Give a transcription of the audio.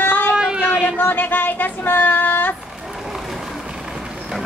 ご協力お願いいたします。